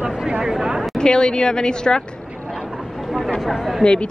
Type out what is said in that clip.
Kaylee, do you have any struck? Maybe.